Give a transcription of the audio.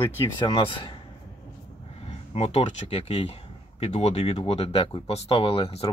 Летівся у нас моторчик, який підводить, відводить деку. І поставили, зробили.